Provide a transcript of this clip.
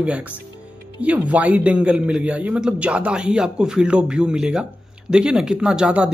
ये wide angle मिल गया, ये मतलब ज़्यादा ही आपको field of view मिलेगा। देखिए ना कितना ज़्यादा।